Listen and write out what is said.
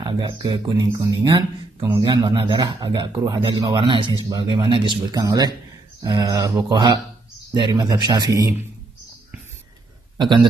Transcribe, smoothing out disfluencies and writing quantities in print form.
Agak ke kuning-kuningan, kemudian warna darah agak keruh. Ada 5 warna di sini sebagaimana disebutkan oleh fuqaha dari mazhab Syafi'i. Akan